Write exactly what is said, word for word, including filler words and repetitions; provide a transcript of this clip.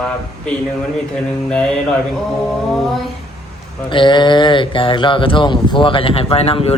ปีหนึ่งมันมีเธอหนึ่งได้ลอยเป็น โอ้ ครู ย เออก็ลอยกระทงผัวก็ยังให้ไปนํอยู่.